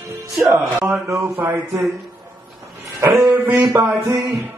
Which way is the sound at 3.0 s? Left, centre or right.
Right.